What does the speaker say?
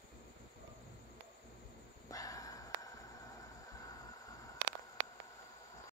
(no speech)